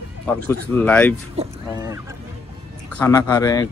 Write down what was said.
और कुछ लाइव खाना खा रहे हैं।